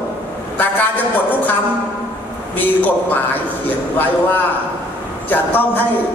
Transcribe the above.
แต่การจะปลดผู้ค้ำ มีกฎหมายเขียนไว้ว่า จะต้องให้